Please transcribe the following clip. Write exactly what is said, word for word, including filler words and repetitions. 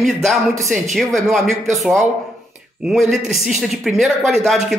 Me dá muito incentivo, é meu amigo pessoal, um eletricista de primeira qualidade aqui.